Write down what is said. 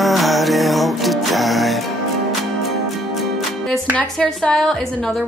This next hairstyle is another